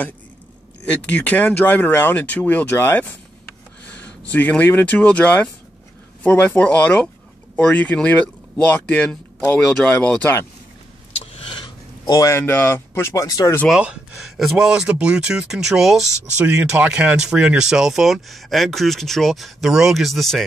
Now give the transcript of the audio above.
You can drive it around in two-wheel drive. So you can leave it in two-wheel drive, 4x4 auto, or you can leave it locked in all-wheel drive all the time. Oh, and push button start as well, as well as the Bluetooth controls, so you can talk hands-free on your cell phone, and cruise control. The Rogue is the same.